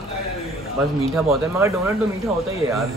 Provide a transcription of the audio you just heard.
बस मीठा बहुत है, मगर डोनट तो मीठा होता ही है यार।